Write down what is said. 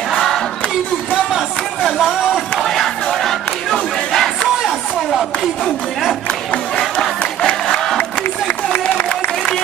ပြည်သူကမှဆင်းသက်လာ ဆိုရဆိုတာပြည်သူဝင် ဆိုရဆိုတာပြည်သူဝင် ဒီစိတ်ကလေးဝေးစေ။